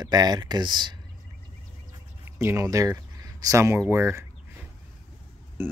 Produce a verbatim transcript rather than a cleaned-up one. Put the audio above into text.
Bad, because you know they're somewhere where.